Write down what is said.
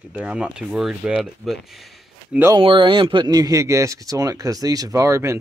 There, I'm not too worried about it, but don't worry, I am putting new head gaskets on it because these have already been